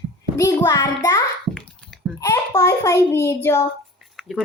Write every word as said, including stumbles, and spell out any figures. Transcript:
Riguarda e poi fai video.